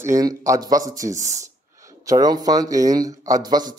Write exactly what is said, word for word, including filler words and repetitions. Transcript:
In adversities. Triumphant in adversity.